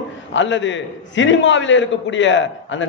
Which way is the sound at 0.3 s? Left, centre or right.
Left.